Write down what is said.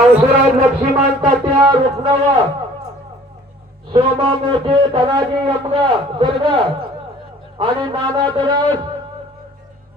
हंसराज लक्ष्मण तात्या रुपनव, सोमा मोठे, धनाजी यमगा सर्ग आणि नाना दरस.